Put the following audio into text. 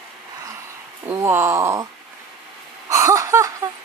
우와.